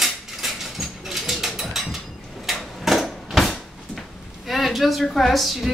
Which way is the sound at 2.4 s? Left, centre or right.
Centre.